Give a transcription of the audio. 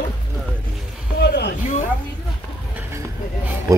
But